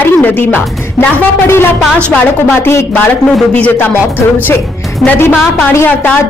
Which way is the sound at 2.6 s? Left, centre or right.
Left.